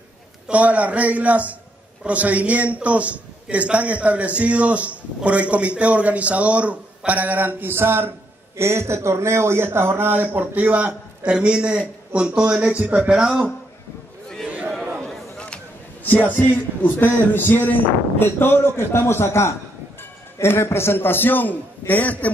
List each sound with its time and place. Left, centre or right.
0.5 s a man's voice: right
7.7 s speech: right
8.5 s a man's voice: right; by 12.8 s centre
16.0 s a sound: left
16.3 s a man's voice: left